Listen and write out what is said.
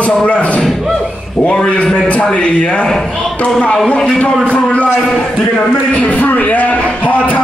Song left. Warriors mentality, yeah? Don't matter what you're going through in life, you're gonna make it through it, yeah? Hard times.